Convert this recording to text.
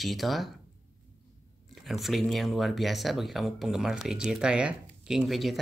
Vegeta dengan flame yang luar biasa bagi kamu penggemar Vegeta ya, King Vegeta.